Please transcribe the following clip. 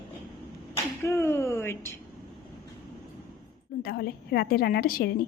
Good. তাহলে রাতের রান্নাটা সেরে নিই।